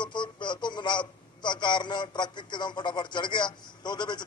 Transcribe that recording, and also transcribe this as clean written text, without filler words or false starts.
اوتھوں دھند دا کارن ٹرک اکدم فٹافٹ چڑھ گیا تے اوہدے وچ۔